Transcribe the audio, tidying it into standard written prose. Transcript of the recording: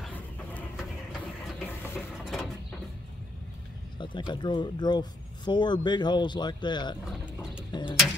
I think I drove four big holes like that, and